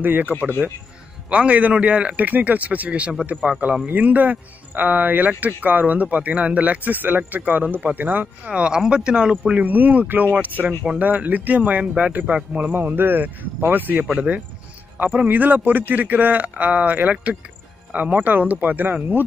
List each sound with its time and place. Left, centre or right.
0.0 s a man's voice: right
1.3 s a man's voice: right
8.5 s speech: centre
9.5 s a man's voice: right
12.1 s a man's voice: right
14.0 s a man's voice: right
15.2 s a man's voice: right